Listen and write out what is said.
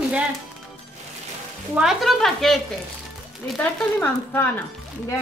Mirad, 4 paquetes de tarta de manzana. Mirad.